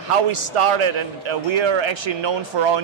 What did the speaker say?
How we started, and we are actually known for our